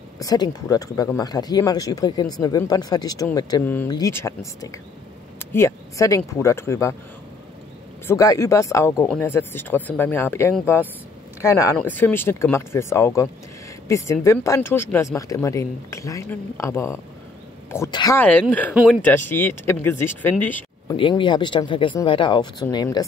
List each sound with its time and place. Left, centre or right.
0.2 s speech: centre
5.5 s speech: centre
8.1 s speech: centre
19.0 s speech: centre
20.9 s speech: centre